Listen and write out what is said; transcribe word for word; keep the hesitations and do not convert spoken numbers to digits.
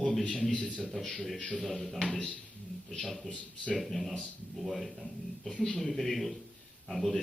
Більше місяця, так що якщо навіть там десь початку серпня у нас буває там посушливий період, або десь.